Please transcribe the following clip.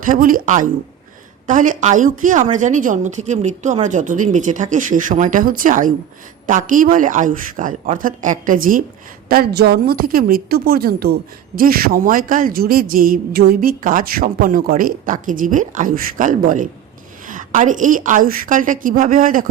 কথায় বলি আয়ু। তাহলে আয়ু কি? আমরা জানি জন্ম থেকে মৃত্যু, আমরা যতদিন বেঁচে থাকি সেই সময়টা হচ্ছে আয়ু, তাকেই বলে আয়ুষ্কাল। অর্থাৎ একটা জীব তার জন্ম থেকে মৃত্যু পর্যন্ত যে সময়কাল জুড়ে যেই জৈবিক কাজ সম্পন্ন করে তাকে জীবের আয়ুষ্কাল বলে। আর এই আয়ুষ্কালটা কিভাবে হয় দেখো।